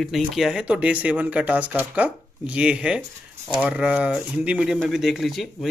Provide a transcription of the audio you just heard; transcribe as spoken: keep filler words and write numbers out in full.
नहीं किया है तो डे सेवन का टास्क आपका ये है। और हिंदी मीडियम में भी देख लीजिए। वही।